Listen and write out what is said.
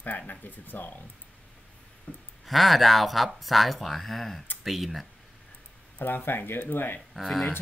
8หนัก72 5 ดาวครับ ซ้ายขวา 5 ตีนอ่ะ พลังแฝงเยอะด้วย Finesse.